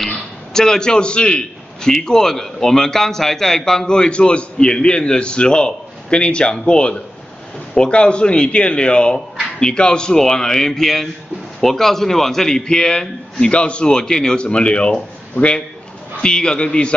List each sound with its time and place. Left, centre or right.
0.1 s a man's voice: centre
16.2 s a man's voice: centre